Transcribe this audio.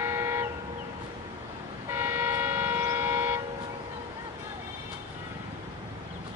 (no speech)